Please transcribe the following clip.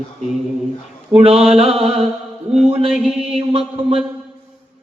कुणाला ऊनही मखमल.